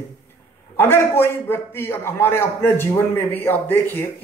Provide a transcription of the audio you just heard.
अगर कोई व्यक्ति हमारे अपने जीवन में भी आप देखिए।